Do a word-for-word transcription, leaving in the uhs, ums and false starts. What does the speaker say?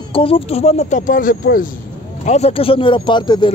Corruptos van a taparse, pues. Hasta que eso no era parte del